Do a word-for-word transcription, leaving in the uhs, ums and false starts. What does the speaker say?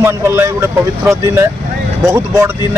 ମାନଙ୍କର ଲାଗି ଗୋଟେ ପବିତ୍ର ଦିନ, ବହୁତ ବଡ଼ ଦିନ।